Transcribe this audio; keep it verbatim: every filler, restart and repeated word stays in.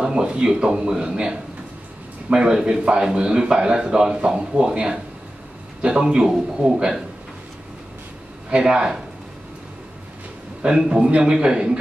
ทั้งหมดที่อยู่ตรงเหมืองเนี่ย ไม่ว่าจะเป็นฝ่ายเหมืองหรือฝ่ายราษฎรสองพวกเนี่ย จะต้องอยู่คู่กัน ให้ได้ เพราะฉะนั้นผมยังไม่เคยเห็น